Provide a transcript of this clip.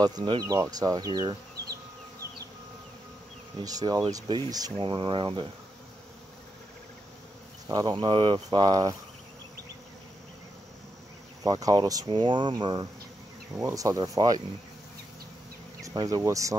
Left the nuc box out here. You see all these bees swarming around it. So I don't know if I caught a swarm or what. Looks like they're fighting. So maybe there was some.